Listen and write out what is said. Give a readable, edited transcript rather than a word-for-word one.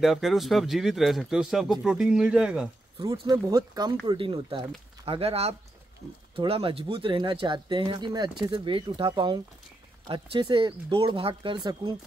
आप कह रहे हो उस पर आप जीवित रह सकते हो, उससे आपको प्रोटीन मिल जाएगा। फ्रूट्स में बहुत कम प्रोटीन होता है। अगर आप थोड़ा मजबूत रहना चाहते हैं कि मैं अच्छे से वेट उठा पाऊँ, अच्छे से दौड़ भाग कर सकूं।